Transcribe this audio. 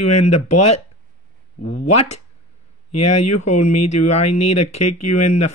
You in the butt? What? Yeah, you hold me. Do I need to kick you in the